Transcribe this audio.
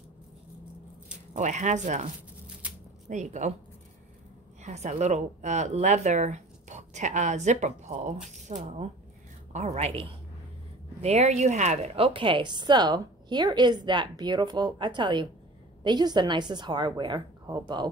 Oh, it has a, there you go. It has that little leather zipper pull. So, alrighty. There you have it. Okay, so here is that beautiful, I tell you, they use the nicest hardware, Hobeaux.